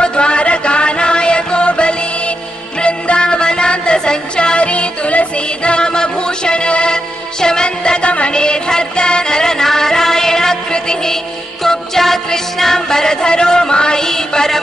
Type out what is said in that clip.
द्वारकानायको बली वृन्दावनान्त सञ्चारी तुलसीदामभूषण शमन्तकमणेर्हर्त नरनारायणकृतिः कुब्जा कृष्णाम्बरधरो मायी परम।